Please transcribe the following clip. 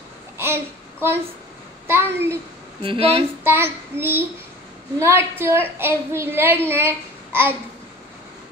And constantly nurture every learner.